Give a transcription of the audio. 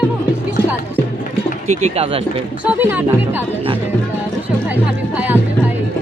বেশ কিছু কাজ আছে। কি কি কাজ আসবে? সবই নাটকের কাজ আছে। মুশফ ভাই, হাবিব ভাই, আলভি ভাই।